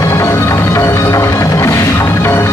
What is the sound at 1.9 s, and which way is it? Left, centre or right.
Music, left.